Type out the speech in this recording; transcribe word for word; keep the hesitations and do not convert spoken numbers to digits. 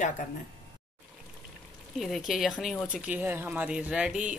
क्या करना है। ये देखिए यखनी हो चुकी है हमारी रेडी।